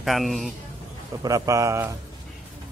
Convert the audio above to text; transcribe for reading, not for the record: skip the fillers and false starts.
Kan beberapa.